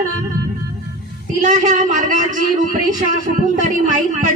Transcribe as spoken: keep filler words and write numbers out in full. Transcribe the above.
तिला ह्या मार्गाची रूपरेषा कुठून तरी माहीत पडली.